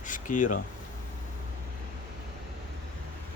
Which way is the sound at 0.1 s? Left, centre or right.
Left.